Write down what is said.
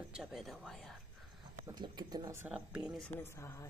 बच्चा पैदा हुआ यार, मतलब कितना सारा पेन इसने सहा।